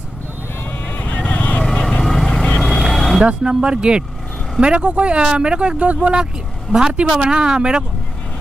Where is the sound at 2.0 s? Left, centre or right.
Centre.